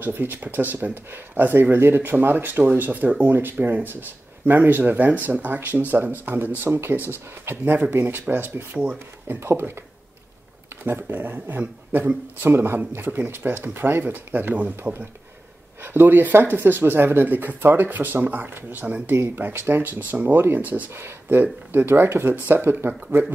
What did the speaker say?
Of each participant as they related traumatic stories of their own experiences, memories of events and actions that, and in some cases, had never been expressed before in public. Some of them had never been expressed in private, let alone in public. Although the effect of this was evidently cathartic for some actors, and indeed, by extension, some audiences, the director of the Zepetnuk